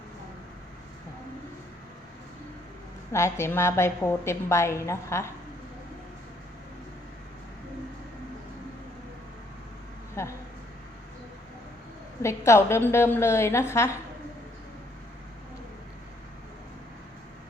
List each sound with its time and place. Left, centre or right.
3.1 s a woman's voice: centre
10.2 s a sound: centre
12.5 s a woman's voice: centre